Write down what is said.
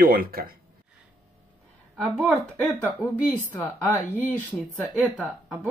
Аборт – это убийство, а яичница – это аборт.